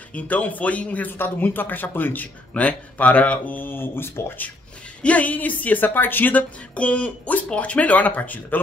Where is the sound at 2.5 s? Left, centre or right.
Left.